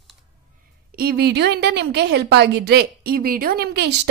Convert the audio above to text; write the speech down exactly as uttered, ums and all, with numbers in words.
ಈ ವಿಡಿಯೋಯಿಂದ ನಿಮಗೆ ಹೆಲ್ಪ್ ಆಗಿದ್ರೆ, ಈ ವಿಡಿಯೋ ನಿಮಗೆ ಇಷ್ಟ.